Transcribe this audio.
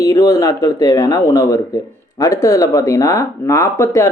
20 நாட்கள் தேவையான உணவு இருக்குது. அடுத்ததில் பார்த்தீங்கன்னா 46.